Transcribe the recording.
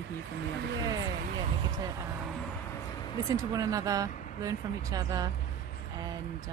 Hear from the other kids. Yeah, they get to listen to one another, learn from each other, and